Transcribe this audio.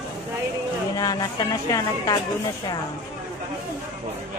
Yun na, nasa na siya, nagtago na siya.